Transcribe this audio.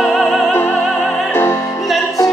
난.